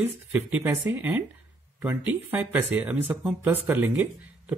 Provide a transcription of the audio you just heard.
50 पैसे एंड 25 पैसे। अब इन सबको हम प्लस कर लेंगे तो।